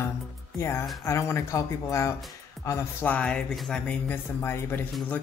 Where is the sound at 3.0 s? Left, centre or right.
Centre.